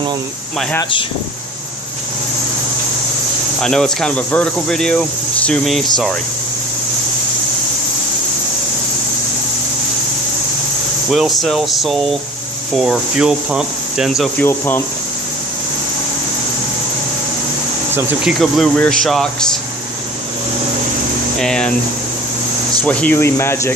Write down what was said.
On my hatch. I know it's kind of a vertical video, sue me, sorry. Will sell Soul for fuel pump, Denso fuel pump, some Tokico Blue rear shocks, and Swahili Magic.